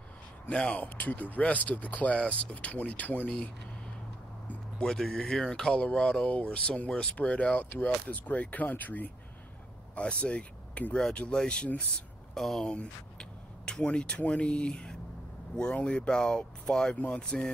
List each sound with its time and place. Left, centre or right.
0.5 s speech: left
4.7 s speech: centre
12.4 s speech: centre
16.9 s speech: left
17.2 s speech: centre